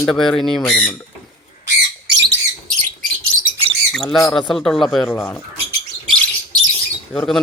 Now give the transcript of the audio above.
2 പേർ ഇനിയും വരുന്നുണ്ട്. നല്ല റിസൾട്ടുള്ള പേരുകളാണ്. ഇവർക്കൊന്നും.